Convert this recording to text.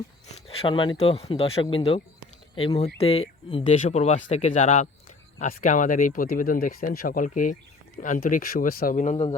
সম্মানিত দর্শকবৃন্দ, এই মুহূর্তে দেশ ও প্রবাস থেকে যারা আজকে আমাদের এই প্রতিবেদন দেখছেন সকলকে আন্তরিক শুভেচ্ছা অভিনন্দন।